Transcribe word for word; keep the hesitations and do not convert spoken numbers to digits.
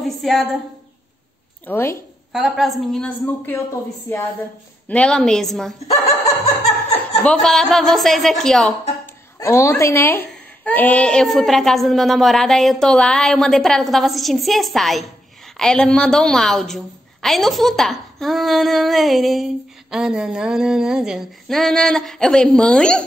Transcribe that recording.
Viciada? Oi? Fala pras meninas no que eu tô viciada. Nela mesma. Vou falar pra vocês aqui, ó. Ontem, né? É, eu fui pra casa do meu namorado, aí eu tô lá, eu mandei pra ela que eu tava assistindo C S I. Aí ela me mandou um áudio. Aí no fundo tá. Eu falei, mãe?